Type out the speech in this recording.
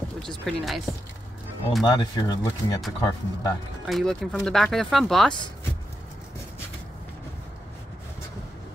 Which is pretty nice. Well, not if you're looking at the car from the back. Are you looking from the back or the front, boss?